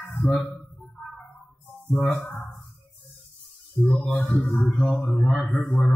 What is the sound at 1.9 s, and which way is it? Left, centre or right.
Speech, left.